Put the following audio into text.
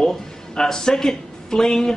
Second Fling.